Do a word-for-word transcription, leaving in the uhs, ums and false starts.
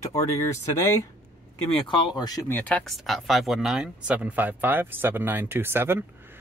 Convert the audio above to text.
To order yours today, give me a call or shoot me a text at five one nine, seven five five, seven nine two seven.